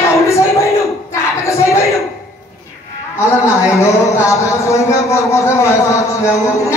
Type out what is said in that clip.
କୋଉଠି ଶୋଇପଇଲୁ? କାହା ପାଖେ ଶୋଇପଇଲୁ? ଆଲୋ ନାଇଁ ଲୋ, ତା ପାଖେ ଶୋଇବେ, ମୋର ସେ ବୟସ ଅଛି ଆଉ।